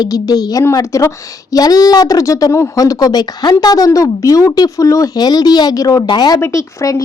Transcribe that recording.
ಗಿದ್ದೆ ಏನು ಮಾಡ್ತಿರೋ ಎಲ್ಲದ್ರ ಜೊತೆನೂ ಹೊಂದ್ಕೋಬೇಕು. ಅಂಥದ್ದೊಂದು ಬ್ಯೂಟಿಫುಲ್ಲು ಹೆಲ್ದಿಯಾಗಿರೋ ಡಯಾಬಿಟಿಕ್ ಫ್ರೆಂಡ್ಲಿ.